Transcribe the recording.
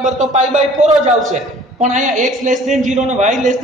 તો pi by four જ આવશે, પણ અહીંયા x less than 0 અને વાય લેસ.